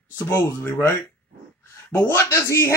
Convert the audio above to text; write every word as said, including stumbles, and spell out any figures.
Supposedly, right? But what does he